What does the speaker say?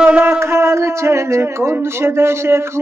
রাখাল ছেলে কোন সে দেশে।